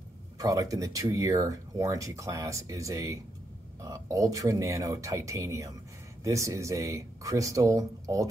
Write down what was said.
Product in the 2-year warranty class is a UltraNano Titanium. This is a crystal